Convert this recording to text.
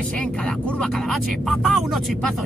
En cada curva, cada bache, papá, unos chispazos.